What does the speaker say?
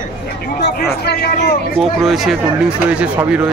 Coke রয়েছে, cold drinks রয়েছে, সবই রয়েছে।